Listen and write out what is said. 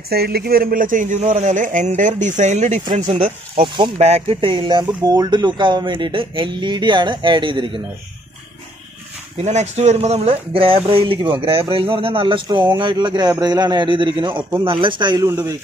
സൈഡിലേക്ക് വരുമ്പോഴുള്ള ചേഞ്ച് എന്ന് പറഞ്ഞാൽ എൻറ്റയർ ഡിസൈനിൽ ഡിഫറൻസ് ഉണ്ട്. ഒപ്പം back tail lamp bold look ആവാൻ വേണ്ടിയിട്ട് LED ആണ് ആഡ് ചെയ്തിരിക്കുന്നത്. പിന്നെ നെക്സ്റ്റ് വരുമ്പോൾ നമ്മൾ ഗ്രാബ് റെയിലേക്ക് പോകും. ഗ്രാബ് റെയിൽ എന്ന് പറഞ്ഞാൽ നല്ല സ്ട്രോങ് ആയിട്ടുള്ള ഗ്രാബ് റെയിലാണ് ആഡ് ചെയ്തിരിക്കുന്നത്. ഒപ്പം നല്ല സ്റ്റൈലും ഉണ്ട്.